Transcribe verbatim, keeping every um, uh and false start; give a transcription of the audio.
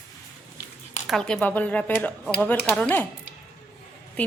কালকে বাবল র্যাপের অভাবের কারণে।